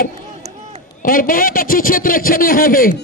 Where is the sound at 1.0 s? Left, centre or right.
Left.